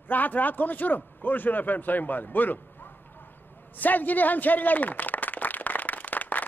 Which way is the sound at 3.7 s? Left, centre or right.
Left.